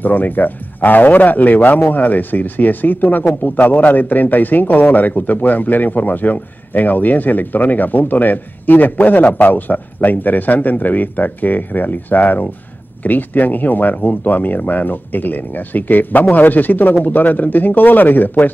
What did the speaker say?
Electrónica. Ahora le vamos a decir si existe una computadora de $35 que usted puede ampliar información en audienciaelectronica.net y después de la pausa, la interesante entrevista que realizaron Cristian y Geomar junto a mi hermano Eglenin. Así que vamos a ver si existe una computadora de $35 y después